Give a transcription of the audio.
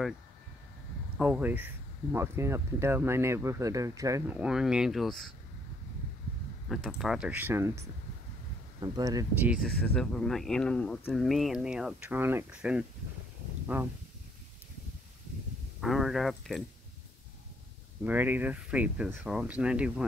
Always walking up and down my neighborhood are giant warring angels with the Father Sons. The blood of Jesus is over my animals and me and the electronics and, well, armored up and ready to sleep in Psalms 91.